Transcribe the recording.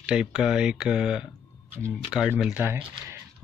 Type का एक card मिलता है।